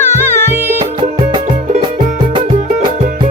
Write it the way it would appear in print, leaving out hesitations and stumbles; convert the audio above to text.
নাই।